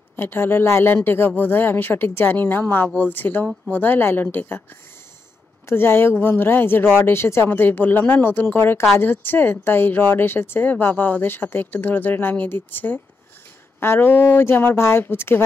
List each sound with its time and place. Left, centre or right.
0.1 s speech: left
5.7 s speech: left